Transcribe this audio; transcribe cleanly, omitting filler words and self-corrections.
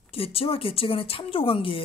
개체와 개체 간의 참조 관계에.